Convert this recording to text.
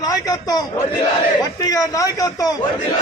నాయకత్వం, భట్టి గారి నాయకత్వం.